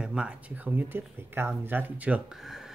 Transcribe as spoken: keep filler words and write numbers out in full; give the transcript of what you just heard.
Mềm mại chứ không nhất thiết phải cao như giá thị trường.